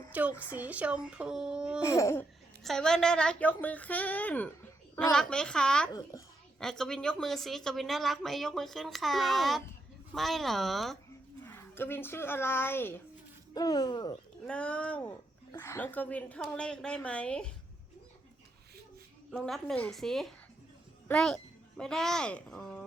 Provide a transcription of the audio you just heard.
จุกสีชมพู ใครว่าน่ารักยกมือขึ้น น่ารักไหมครับอ่ะกวินยกมือสิกวินน่ารักไหมยกมือขึ้นครับ ไม่เหรอ กวินชื่ออะไร น้องกวินท่องเลขได้ไหมลองนับหนึ่งสิ ไม่ ไม่ได้อ๋อ